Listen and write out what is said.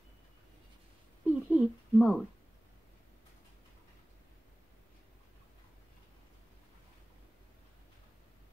BT mode.